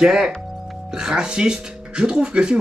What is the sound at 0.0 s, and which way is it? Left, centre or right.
Speech, centre.